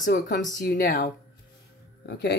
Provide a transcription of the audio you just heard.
So it comes to you now. Okay.